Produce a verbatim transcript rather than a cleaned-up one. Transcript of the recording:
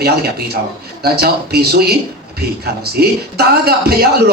ဘုရားသခင်ပေးထားပါ။ဒါကြောင့်အဖေဆိုရင်အဖေခံပါစေ။သားကဘုရားအလို